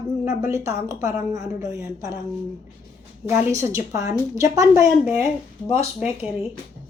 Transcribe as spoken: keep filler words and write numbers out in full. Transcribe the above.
Nabalitaan ko parang ano daw yan, parang galing sa Japan. Japan ba yan, be? Boss Bakery.